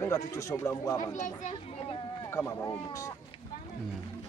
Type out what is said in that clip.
Nga tukyusa obulamu bw'abantu bano. Mukama abawe omukisa.